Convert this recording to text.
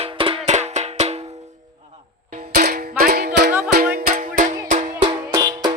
चला. माझी दोघं भावंड पुढे गेलेली आहेत.